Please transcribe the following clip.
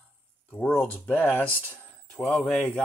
The world's best 12A